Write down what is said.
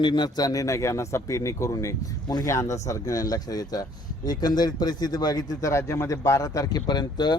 निर्णय घ्या, नसता पेरणी करू नये, म्हणून हे अंदाज सारखं लक्षात घ्यायचा. एकंदरीत परिस्थिती बघितली तर राज्यामध्ये 12 तारखेपर्यंत.